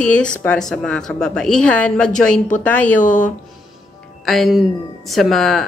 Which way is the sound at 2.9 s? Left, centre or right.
Left.